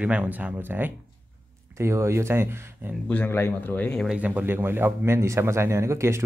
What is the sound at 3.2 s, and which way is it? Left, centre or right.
Speech, left.